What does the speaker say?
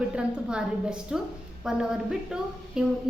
ಬಿಟ್ರಂತೂ ಭಾರಿ best. 1 hour ಬಿಟ್ಟು ನೀವು.